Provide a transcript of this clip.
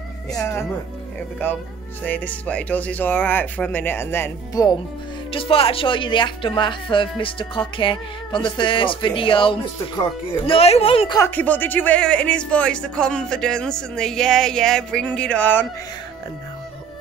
Yeah. Here we go. See, this is what he does. He's all right for a minute and then boom. Just thought I'd show you the aftermath of Mr. Cocky from the first video. Mr. Cocky. No, he wasn't cocky, but did you hear it in his voice? The confidence and the yeah, yeah, bring it on. And now look.